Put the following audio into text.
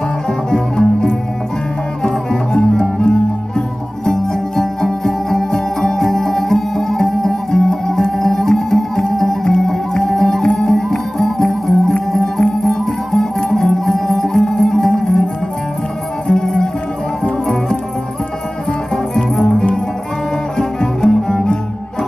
(no speech)